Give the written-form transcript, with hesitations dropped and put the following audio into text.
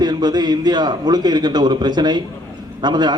என்பது இந்தியா முழுக்க இருக்கின்ற ஒரு பிரச்சனை. நமது.